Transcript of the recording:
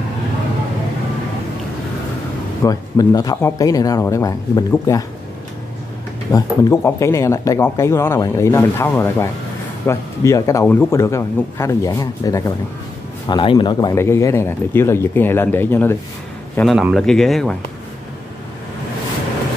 Rồi mình đã tháo ốc cấy này ra rồi đó các bạn, mình rút ra. Rồi mình rút ốc cấy này, đây có ốc cấy của nó nè các bạn, để nó mình tháo rồi nè các bạn. Rồi bây giờ cái đầu mình rút ra được các bạn, cũng khá đơn giản ha. Đây nè các bạn. Hồi nãy mình nói các bạn để cái ghế này nè, để chiếu là giật cái này lên để cho nó đi, cho nó nằm lên cái ghế các bạn.